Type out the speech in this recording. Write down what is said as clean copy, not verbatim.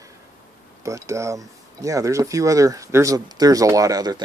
But yeah, there's a few other, there's a lot of other things.